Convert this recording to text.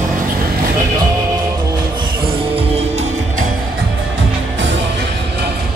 Feda olsun.